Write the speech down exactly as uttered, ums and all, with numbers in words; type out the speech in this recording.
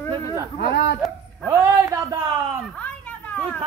ওই দাদান। তুই।